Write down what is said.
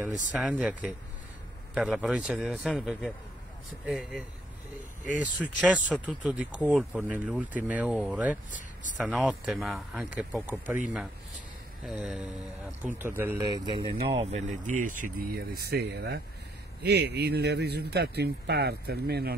Alessandria, che per la provincia di Alessandria, perché è successo tutto di colpo nelle ultime ore, stanotte, ma anche poco prima appunto delle 9, le 10 di ieri sera, e il risultato in parte, almeno.